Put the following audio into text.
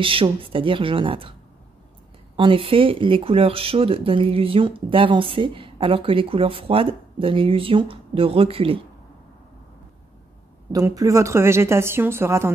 Chauds, c'est-à-dire jaunâtres. En effet, les couleurs chaudes donnent l'illusion d'avancer, alors que les couleurs froides donnent l'illusion de reculer. Donc plus votre végétation sera en